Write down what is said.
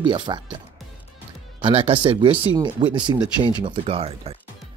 Be a factor. And like I said, we're witnessing the changing of the guard.